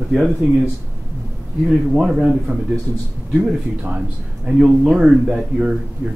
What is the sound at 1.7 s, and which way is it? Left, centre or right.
Speech, centre.